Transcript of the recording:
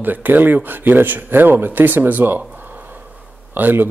Ode Kellyju i reče: "Evo me, ti si me zvao." A ili od